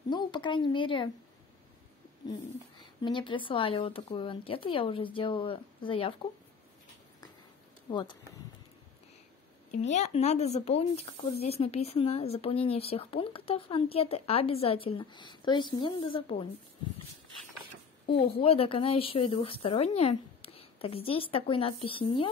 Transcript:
Ну, по крайней мере, мне прислали вот такую анкету, я уже сделала заявку. Вот. И мне надо заполнить, как вот здесь написано, заполнение всех пунктов анкеты обязательно. То есть мне надо заполнить. Ого, так она еще и двухсторонняя. Так, здесь такой надписи нет.